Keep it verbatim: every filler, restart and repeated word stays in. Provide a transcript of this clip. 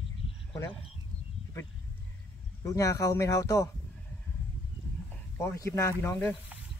พอแล้ว ไป ลูกยาเขาไม่เท่าโต พอคลิปหน้าพี่น้องเด้อ